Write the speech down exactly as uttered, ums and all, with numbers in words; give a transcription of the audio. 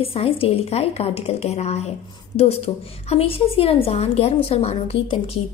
Science daily का एक article कह रहा है। दोस्तों, हमेशा से रमज़ान गैर मुसलमानों की तनकीद।